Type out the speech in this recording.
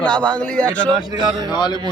না ভাঙলি 100।